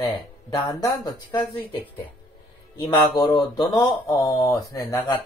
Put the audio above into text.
ね、だんだんと近づいてきて、今頃どのですね、長